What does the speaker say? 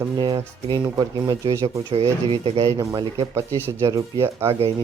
તમને સ્ક્રીન ઉપર કિંમત જોઈ શકો છો, એ જ રીતે ગાયના માલિકે 25,000 રૂપિયા આ ગાયની.